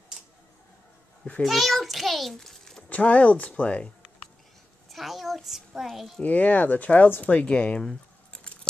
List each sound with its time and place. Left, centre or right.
1.4 s a child's voice: centre
2.9 s speech: left
4.8 s a child's voice: centre
6.2 s speech: left